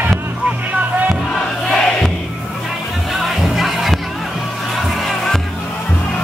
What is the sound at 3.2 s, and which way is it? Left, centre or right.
Music, centre.